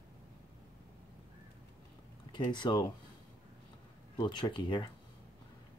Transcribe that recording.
Okay, so a little tricky here.